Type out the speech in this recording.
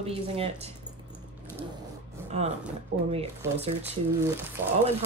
Be using it when we get closer to fall and